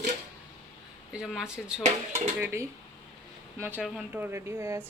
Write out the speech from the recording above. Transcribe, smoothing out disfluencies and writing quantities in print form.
এই যে মাছের ঝোল রেডি, মোচার ঘন্ট রেডি হয়ে আছে।